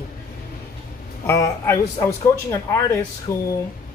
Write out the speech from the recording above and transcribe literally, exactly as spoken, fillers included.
Uh, I was I was coaching an artist who.